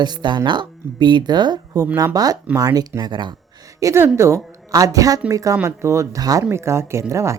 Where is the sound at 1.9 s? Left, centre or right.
Right.